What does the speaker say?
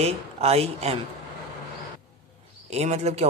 AIM। A मतलब क्या?